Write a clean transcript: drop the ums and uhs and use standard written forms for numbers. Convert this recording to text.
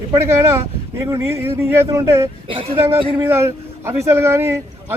ఇప్పటికైనా నీకు నీ చేతులు ఉంటే ఖచ్చితంగా దీని మీద ఆఫీసర్లు కానీ.